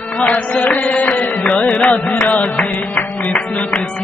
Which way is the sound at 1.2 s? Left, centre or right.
Left.